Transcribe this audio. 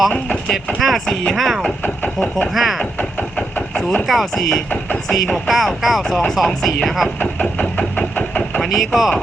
7545665 0944699224 นะครับ วันนี้ก็